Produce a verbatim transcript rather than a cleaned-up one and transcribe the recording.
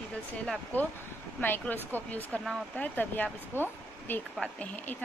Cell आपको microscope use करना होता है, तभी आप इसको देख पाते हैं।